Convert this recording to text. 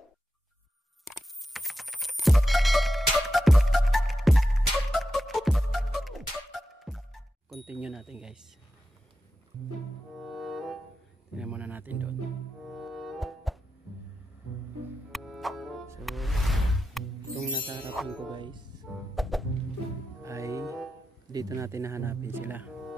Continue natin guys. Tingnan muna natin doon. So itong nasa harapan ko guys ay dito natin nahanapin sila.